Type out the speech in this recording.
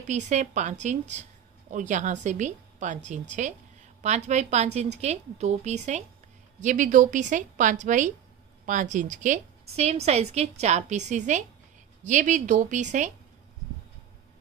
Piece है 5 inch और यहाँ से भी 5 इंच है। 5 बाई 5 इंच के 2 पीस हैं। ये भी 2 पीस हैं 5 बाई 5 इंच के। सेम साइज़ के 4 पीसेज हैं। ये भी 2 पीस हैं।